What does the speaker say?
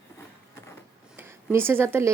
নিচে যাতে।